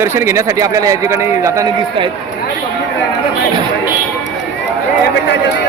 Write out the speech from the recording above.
दर्शन घेण्यासाठी आपल्याला या ठिकाणी जाताना दिसत आहेत.